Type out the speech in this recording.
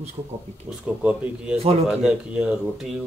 उसको कॉपी किया, उसको कॉपी किया, इस्तिफादा किया, रोटी।